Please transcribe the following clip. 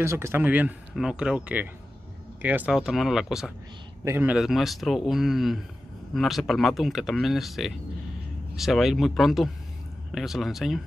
Pienso que está muy bien, no creo que haya estado tan mala la cosa. Déjenme les muestro un Arce palmatum que también se va a ir muy pronto. Déjenme se los enseño.